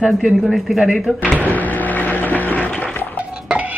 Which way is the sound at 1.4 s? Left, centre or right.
Left.